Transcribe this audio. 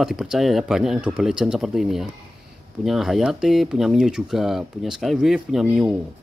Dipercaya ya, banyak yang double legend seperti ini ya. Punya Hayate, punya Mio juga, punya Skywave, punya Mio.